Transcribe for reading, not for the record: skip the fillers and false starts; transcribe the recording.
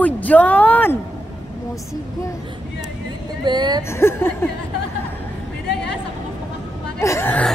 John. Emosi gue. Gitu, Beb. Beda ya sama ngomong aku kemarin.